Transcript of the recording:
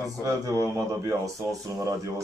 Izvedivo, mada bi ja osobno radio.